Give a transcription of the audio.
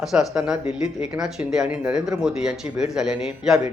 असं असताना दिल्लीत एकनाथ शिंदे आणि नरेंद्र मोदी यांची भेट झाल्याने या भेटीत.